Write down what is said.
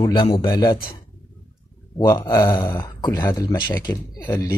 واللامبالاة وكل هذه المشاكل اللي.